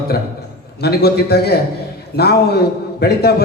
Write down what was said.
ಹತ್ರ ನನಗೆ ಗೊತ್ತಿದ್ದಾಗೆ ನಾವು ಬೆಳೀತಾ.